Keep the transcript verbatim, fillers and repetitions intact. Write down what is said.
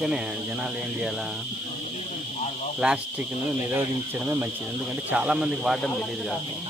అందుకనే జనాలు ఏం చేయాలా, ప్లాస్టిక్ను నిరోధించడమే మంచిది. ఎందుకంటే చాలామందికి వాడడం తెలియదు కాబట్టి.